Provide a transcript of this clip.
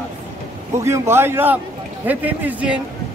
Bugün bayram. Hepimizin.